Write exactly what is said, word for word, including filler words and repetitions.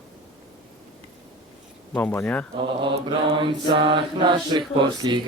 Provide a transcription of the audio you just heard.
Bomba, nie? O obrońcach naszych polskich.